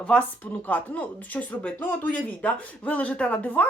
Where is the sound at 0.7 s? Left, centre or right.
Left.